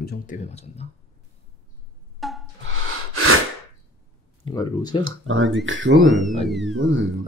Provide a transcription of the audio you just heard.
감정 때문에 맞았나? 아, 이리 오세요. 아니 그거는 아니 이거는.